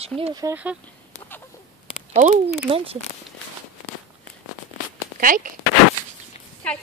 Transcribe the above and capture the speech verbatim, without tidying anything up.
Als ik nu verder ga. Hallo mensen. Kijk. Kijk.